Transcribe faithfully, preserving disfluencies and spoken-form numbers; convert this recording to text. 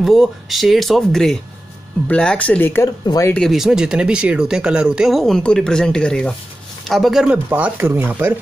वो shades of grey, black से लेकर वाइट के बीच में जितने भी शेड होते हैं, कलर होते हैं, वो उनको रिप्रेजेंट करेगा। अब अगर मैं बात करूँ यहाँ पर।